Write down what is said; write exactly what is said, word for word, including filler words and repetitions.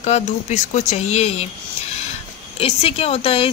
का धूप इसको चाहिए ही। इससे क्या होता है।